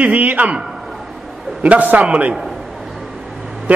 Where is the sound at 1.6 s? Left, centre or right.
Right.